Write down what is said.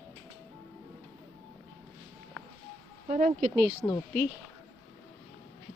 Parang cute ni Snoopy.